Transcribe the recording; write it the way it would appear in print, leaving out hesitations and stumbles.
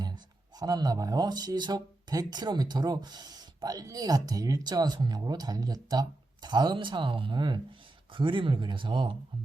화났나 봐요. 시속 100km로 빨리 갔대. 일정한 속력으로 달렸다. 다음 상황을 그림을 그려서.